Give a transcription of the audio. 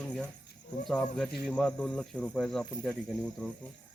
घ्या. तुमचा अपघाती विमा 2 लक्ष रुपयाचा आपण त्या ठिकाणी उतरवतो.